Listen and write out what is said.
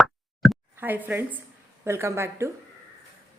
Hi friends, welcome back to.